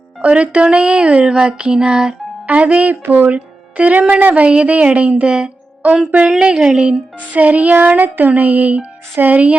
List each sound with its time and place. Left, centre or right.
0.2 s speech: right
2.5 s child singing: right
3.1 s speech: right
4.2 s speech: right
4.4 s child singing: right
6.4 s a woman's voice: centre
7.3 s child singing: right
9.1 s speech: right